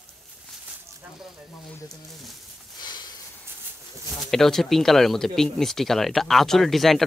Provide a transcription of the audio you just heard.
এটা হচ্ছে পিঙ্ক কালারের মধ্যে, পিঙ্ক মিষ্টি কালার। এটা আঁচলের ডিজাইনটা।